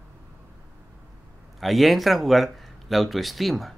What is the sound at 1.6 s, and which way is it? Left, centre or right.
A man's voice, centre.